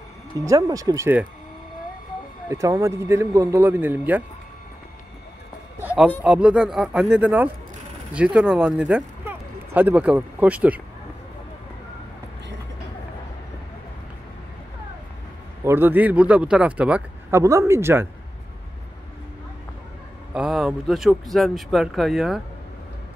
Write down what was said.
Bineceğim başka bir şeye? E tamam, hadi gidelim, gondola binelim, gel. Al, abladan, anneden al. Jeton al anneden. Hadi bakalım, koştur. Orada değil, burada, bu tarafta bak. Ha, buna mı bineceksin? Aa, bu da çok güzelmiş Berkay ya.